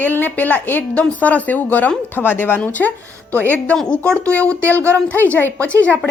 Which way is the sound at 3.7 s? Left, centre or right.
Centre.